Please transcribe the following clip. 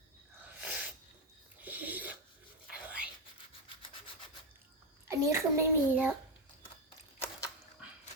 อร่อย อันนี้คือไม่มีแล้ว